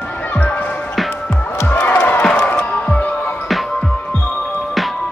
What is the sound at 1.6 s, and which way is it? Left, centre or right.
Music, left.